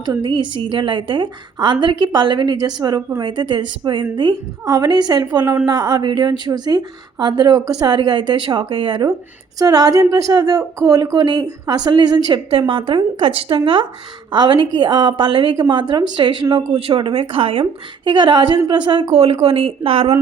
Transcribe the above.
ఉంది ఈ సీరియల్ అయితే. అందరికీ పల్లవి నిజస్వరూపం అయితే తెలిసిపోయింది. అవని సెల్ ఫోన్లో ఉన్న ఆ వీడియోని చూసి అందరూ ఒక్కసారిగా అయితే షాక్ అయ్యారు. సో రాజేంద్ర ప్రసాద్ కోలుకొని అసలు నిజం చెప్తే మాత్రం ఖచ్చితంగా అవనికి ఆ పల్లవికి మాత్రం స్టేషన్లో కూర్చోవడమే ఖాయం. ఇక రాజేంద్ర ప్రసాద్ కోలుకొని నార్మల్.